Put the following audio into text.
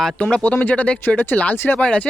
আর তোমরা প্রথমে যেটা দেখছো এটা হচ্ছে লাল শিরা পায়রা আছে।